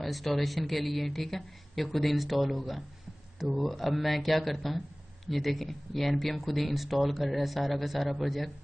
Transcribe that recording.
Installation के लिए, ठीक है। ये खुद ही इंस्टॉल होगा। तो अब मैं क्या करता हूँ, ये देखें, ये npm खुद ही इंस्टॉल कर रहा है सारा का सारा प्रोजेक्ट।